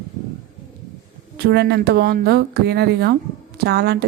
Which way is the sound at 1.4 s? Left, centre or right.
Right.